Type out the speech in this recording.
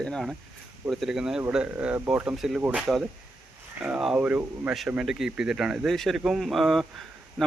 ആണ് കൊടുത്തിരിക്കുന്നത്. ഇവിടെ ബോട്ടം സില്ല് കൊടുക്കാതെ ആ ഒരു മെഷർമെൻറ്റ് കീപ്പ് ചെയ്തിട്ടാണ്. ഇത് ശരിക്കും.